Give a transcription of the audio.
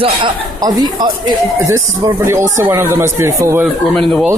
So, this is probably also one of the most beautiful women in the world.